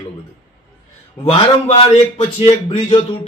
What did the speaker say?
બધું વારંવાર એક પછી એક બ્રિજો તૂટે.